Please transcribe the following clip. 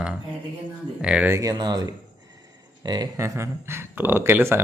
7:30 എന്നാൽ മതി. 7:30-ക്ക് എന്നാൽ മതി. ക്ലോക്കിൽ.